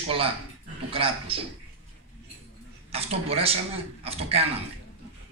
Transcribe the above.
Δύσκολα του κράτους. Αυτό μπορέσαμε, αυτό κάναμε.